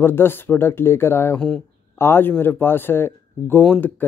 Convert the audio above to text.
ज़बरदस्त प्रोडक्ट लेकर आया हूँ। आज मेरे पास है गोंद।